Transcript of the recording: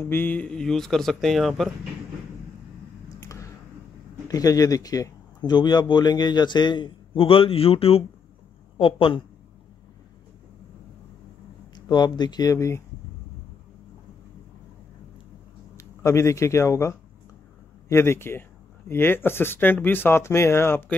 भी यूज़ कर सकते हैं यहाँ पर, ठीक है। ये देखिए जो भी आप बोलेंगे, जैसे Google YouTube open, तो आप देखिए अभी देखिए क्या होगा। ये देखिए ये असिस्टेंट भी साथ में है आपके।